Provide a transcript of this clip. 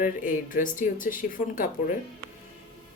এই ড্রেসটি হচ্ছে শিফন কাপড়ের।